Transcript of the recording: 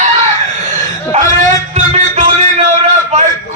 अरे तुम्ही दोन्ही नवरा बायको.